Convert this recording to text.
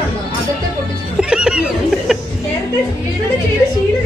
അകത്തെ പൊട്ടിച്ചിട്ടുണ്ട്. നേരത്തെ ചെയ്ത് ശീലം.